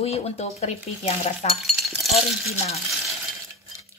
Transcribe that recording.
Untuk keripik yang rasa original.